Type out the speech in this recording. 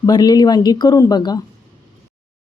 भरलेली वांगी करून बघा.